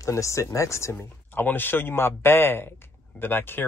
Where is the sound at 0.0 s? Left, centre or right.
Left.